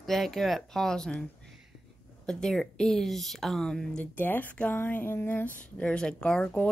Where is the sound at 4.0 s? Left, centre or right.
Left.